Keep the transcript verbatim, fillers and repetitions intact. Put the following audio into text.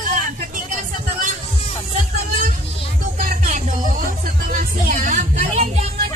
Ketika setelah setelah tukar kado, setelah siap, kalian jangan.